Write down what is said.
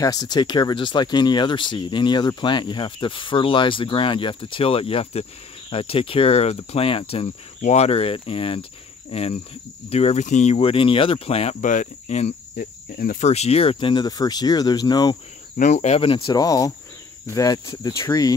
Has to take care of it just like any other seed, any other plant. You have to fertilize the ground, you have to till it, you have to take care of the plant and water it and do everything you would any other plant. But in the first year, at the end of the first year, there's no evidence at all that the tree